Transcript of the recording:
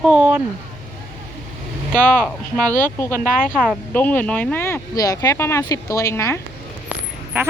คน ก็มาเลือกดูกันได้ค่ะ ดงเหลือน้อยมาก เหลือแค่ประมาณ10ตัวเองนะ ถ้า